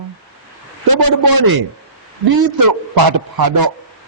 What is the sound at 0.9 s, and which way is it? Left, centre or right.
Speech, right.